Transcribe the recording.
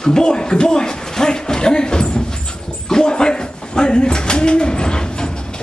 Good boy, good boy. Hey, come here. Good boy, hey, hey, come here.